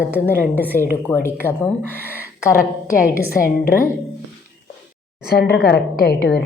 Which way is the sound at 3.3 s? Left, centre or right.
Left.